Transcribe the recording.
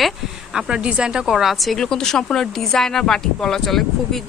আপনার ডিজাইনটা করা আছে। এগুলো কিন্তু সম্পূর্ণ ডিজাইনার বাটিক বলা চলে, খুবই।